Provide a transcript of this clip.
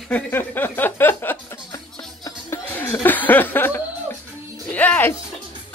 Yes.